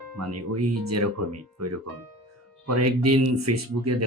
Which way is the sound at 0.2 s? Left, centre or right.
Right.